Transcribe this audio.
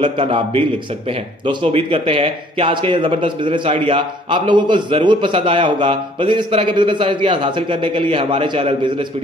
का नाम भी लिख सकते हैं। दोस्तों, उम्मीद करते हैं कि आज का यह जबरदस्त बिजनेस आइडिया आप लोगों को जरूर पसंद आया होगा। मज़ीद इस तरह के बिजनेस आइडिया हासिल करने के लिए हमारे चैनल बिजनेस।